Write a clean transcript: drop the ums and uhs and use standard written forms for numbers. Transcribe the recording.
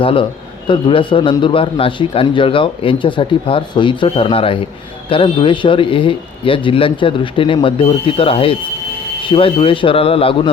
झालं तर धुळ्यासह नंदुरबार, नाशिक आणि जळगाव यांच्यासाठी फार सोयीचं ठरणार आहे. कारण धुळे शहर हे या जिल्ह्यांच्या दृष्टीने मध्यवर्ती तर आहेच, शिवाय धुळे शहराला लागून.